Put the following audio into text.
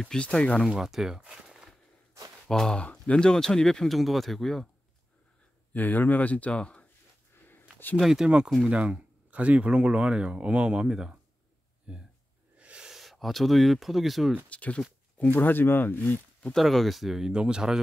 비슷하게 가는 것 같아요. 와, 면적은 1200평 정도가 되고요. 예, 열매가 진짜 심장이 뛸 만큼 그냥 가슴이 벌렁벌렁하네요. 어마어마합니다. 예. 아, 저도 이 포도 기술 계속 공부를 하지만 못 따라가겠어요. 너무 잘하셔.